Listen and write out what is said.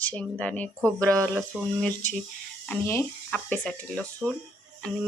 शेंगदाणे, खोबरं, लसूण, मिरची आणि हे आप्पेसाठी लसूण आणि.